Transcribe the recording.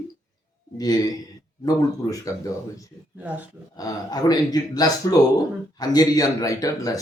যে নোবেল পুরস্কার দেওয়া হয়েছে। এখন এই যে Laszlo, Hungarian writer.